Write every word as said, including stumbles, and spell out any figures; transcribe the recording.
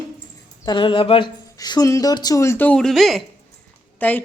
তাহলে আবার সুন্দর চুল তো উড়বে, তাই।